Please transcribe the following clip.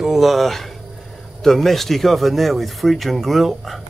Little domestic oven there with fridge and grill.